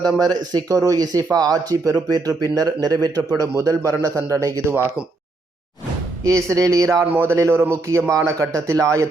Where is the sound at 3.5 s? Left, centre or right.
Right.